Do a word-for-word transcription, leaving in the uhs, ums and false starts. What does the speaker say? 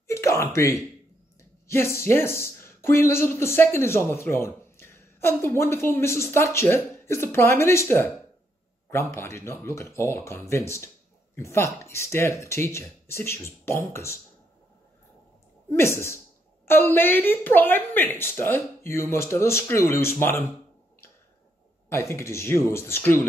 It can't be. Yes, yes. Queen Elizabeth the Second is on the throne, and the wonderful Missus Thatcher is the Prime Minister. Grandpa did not look at all convinced. In fact, he stared at the teacher as if she was bonkers. Missus A lady Prime Minister? You must have a screw loose, madam. I think it is you who's the screw